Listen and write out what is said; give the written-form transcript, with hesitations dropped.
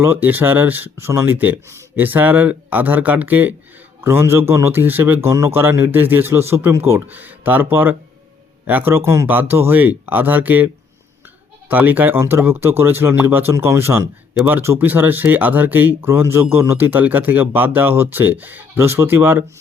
এসআইআরের শুনানিতে। এসআইআরের আধার কার্ডকে গ্রহণযোগ্য নথি হিসেবে গণ্য করার নির্দেশ দিয়েছিল সুপ্রিম কোর্ট। তারপর একরকম বাধ্য হয়েই আধারকে তালিকায় অন্তর্ভুক্ত করেছিল নির্বাচন কমিশন। এবার চুপিসারে সেই আধারকেই গ্রহণযোগ্য নথি তালিকা থেকে বাদ দেওয়া হচ্ছে। বৃহস্পতিবার।